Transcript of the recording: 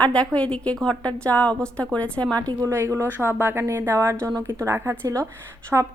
আর দেখো এদিকে ঘরটার যা অবস্থা করেছে, মাটিগুলো এগুলো সব বাগানে দেওয়ার জন্য কিন্তু রাখা ছিল, সব।